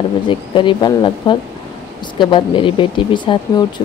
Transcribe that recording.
बजे करीबन लगभग। उसके बाद मेरी बेटी भी साथ में उठ चुकी।